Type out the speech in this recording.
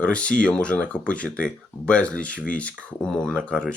Росія може накопичити безліч військ, умовно кажучи.